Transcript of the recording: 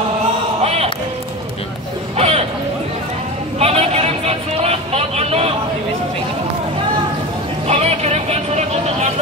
Kami kirimkan surat buat Anda. Kami kirimkan surat untuk Anda.